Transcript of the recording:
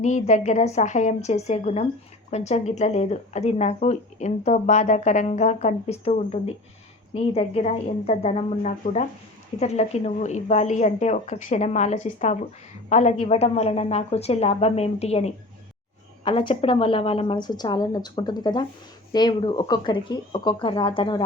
నీ దగ్గర సహాయం చేసే గుణం కొంచెం గిట్ల లేదు. అది నాకు ఎంతో బాధాకరంగా కనిపిస్తూ ఉంటుంది. నీ దగ్గర ఎంత ధనం ఉన్నా కూడా ఇతరులకి నువ్వు ఇవ్వాలి అంటే ఒక్క క్షణం ఆలోచిస్తావు. వాళ్ళకి ఇవ్వటం వలన నాకు వచ్చే లాభం ఏమిటి అని. అలా చెప్పడం వల్ల వాళ్ళ మనసు చాలా నొచ్చుకుంటుంది కదా. దేవుడు ఒక్కొక్కరికి ఒక్కొక్క రాతను.